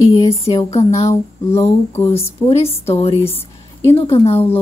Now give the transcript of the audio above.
E esse é o canal Loucos por Stories. E no canal